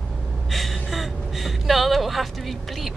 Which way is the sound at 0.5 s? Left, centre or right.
Centre.